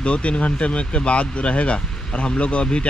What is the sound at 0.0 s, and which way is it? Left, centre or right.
Speech, left.